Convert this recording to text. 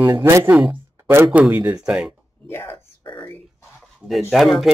And it's nice and sparkly this time. Yeah, it's very. The diamond